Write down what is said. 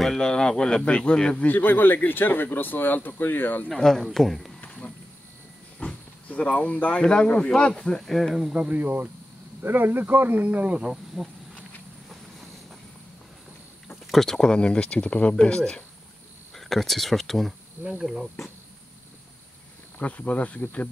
Quello, no, quello è vecchio. Vabbè, quello è Sì, poi quello è che il cervo è grosso, è alto così, è alto. No, Ah, appunto. Ci sarà un daino La un capriolo. grossezza è un capriolo. Però le corna non lo so. Questo qua l'hanno investito proprio a bestia. Che cazzo di sfortuna. Neanche l'occhio. Questo può darsi che c'è.